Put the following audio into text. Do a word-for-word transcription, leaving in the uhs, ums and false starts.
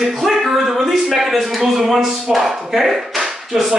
The clicker, the release mechanism goes in one spot, okay? Just like